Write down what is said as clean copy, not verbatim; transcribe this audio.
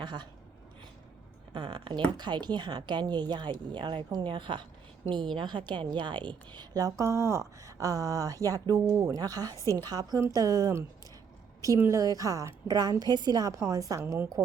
นะคะ อันนี้ใครที่หาแกนใหญ่ ๆ อะไรพวกนี้ค่ะ มีนะคะแกนใหญ่ แล้วก็ อยากดูนะคะ สินค้าเพิ่มเติม พิมพ์เลยค่ะ ร้านเพชรศิลาพรสั่งมงคล